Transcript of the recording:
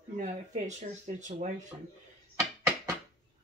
You know, it fits your situation.